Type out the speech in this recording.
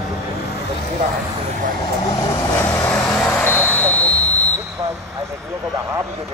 Jeder einzelne Teilnehmer. Eine Ehre, da haben wir.